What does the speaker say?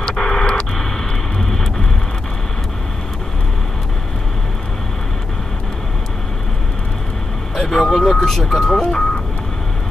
Eh bien, heureusement que je suis à 80.